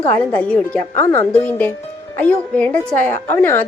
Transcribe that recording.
കാലം തല്ലി ഓടിക്കാം ആ നന്ദുവിന്റെ. അയ്യോ വേണ്ട ചായ, അവൻ.